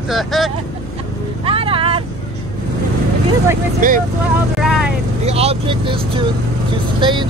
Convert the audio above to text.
The heck? It feels like Mr. Babe, Wild Ride. The object is to stay in